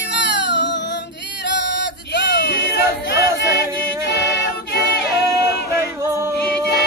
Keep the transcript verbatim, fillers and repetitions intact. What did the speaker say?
Ngirozi dzose.